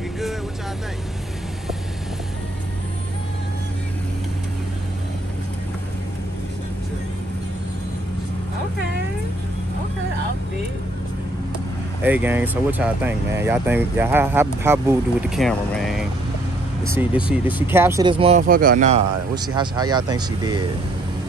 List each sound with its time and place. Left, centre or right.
12.0 s speech: centre
18.5 s speech: right
19.3 s speech: centre